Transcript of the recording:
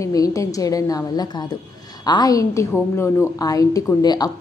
Maintain చేయడం నా వల్ల కాదు. ఆ ఇంటి హోమ్ లోను, ఆ ఇంటికి ఉండే అప్పు.